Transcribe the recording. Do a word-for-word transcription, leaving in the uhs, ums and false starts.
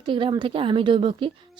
একটি গ্রাম থেকে আমি দৈবকী।